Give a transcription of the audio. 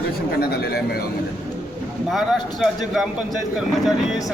प्रदर्शन करण्यात आलेलं आहे मेळाव्यामध्ये. महाराष्ट्र राज्य ग्रामपंचायत कर्मचारी.